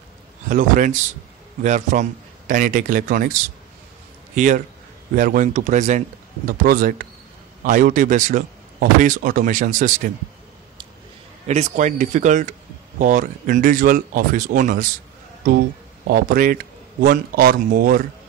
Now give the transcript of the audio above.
Hello friends, we are from TinyTech Electronics. Here we are going to present the project IoT based office automation system. It is quite difficult for individual office owners to operate one or more